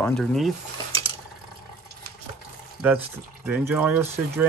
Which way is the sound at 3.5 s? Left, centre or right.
Centre.